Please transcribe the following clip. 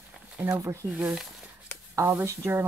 And over here, all this journal.